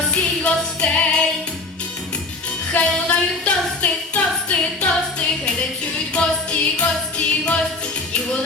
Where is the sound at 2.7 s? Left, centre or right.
Centre.